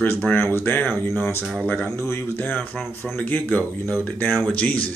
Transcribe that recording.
Chris Brown was down, you know what I'm saying? Like, I knew he was down from the get-go, you know, down with Jesus.